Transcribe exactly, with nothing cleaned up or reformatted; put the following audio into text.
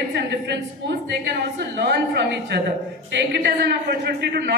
And different schools, they can also learn from each other. Take it as an opportunity to not.